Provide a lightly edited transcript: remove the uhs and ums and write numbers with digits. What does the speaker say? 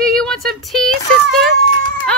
Do you want some tea, sister?